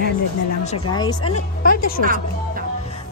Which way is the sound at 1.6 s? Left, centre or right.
Left.